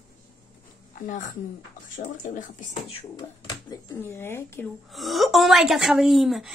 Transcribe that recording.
אנחנו עכשיו הולכים לחפש את זה שוב, ונראה כאילו, oh my god חברים!